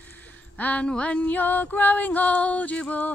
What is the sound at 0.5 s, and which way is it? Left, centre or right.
Mantra, centre.